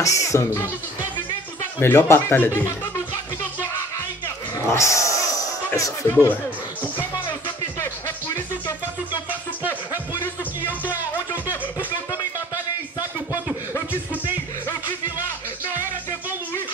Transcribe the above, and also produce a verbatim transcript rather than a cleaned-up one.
Arregaçando, mano. Melhor batalha dele. Nossa, essa foi boa. É por isso que eu faço o que eu faço, pô. É por isso que eu tô aonde eu tô. Porque eu também batalhei, sabe o quanto eu te escutei, eu te vi lá na hora de evoluir.